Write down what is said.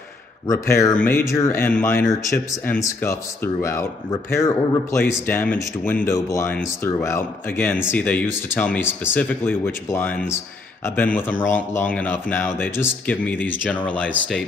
Repair major and minor chips and scuffs throughout. Repair or replace damaged window blinds throughout. Again, see, they used to tell me specifically which blinds. I've been with them long enough now. They just give me these generalized statements.